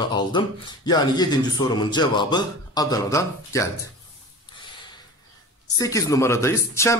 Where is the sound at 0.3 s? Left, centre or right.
Centre.